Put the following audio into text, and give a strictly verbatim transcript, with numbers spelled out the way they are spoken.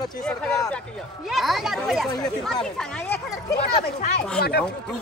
एक हजार रुपया के। एक हजार रुपया कथी छै? एक हजार फ्री में आबै छै।